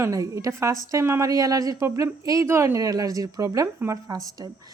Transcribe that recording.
নাই। এটা first time আমার এই অ্যালার্জির প্রবলেম, এই ধরনের অ্যালার্জির প্রবলেম আমার ফার্স্ট টাইম।